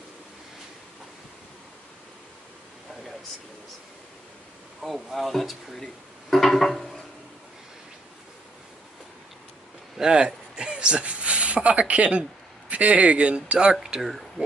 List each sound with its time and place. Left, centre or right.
4.8 s speech: centre
6.3 s a sound: centre
9.9 s speech: centre